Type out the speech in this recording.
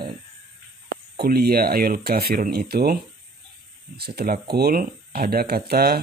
Qul ya ayyuhal kafirun itu, setelah kul ada kata